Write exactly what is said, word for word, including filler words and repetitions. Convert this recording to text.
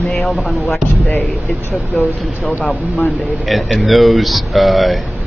Mailed on election day. It took those until about Monday to get And, and here. those uh,